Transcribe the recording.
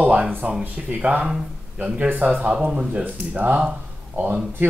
완성 12강 연결사 4번 문제였습니다. Until.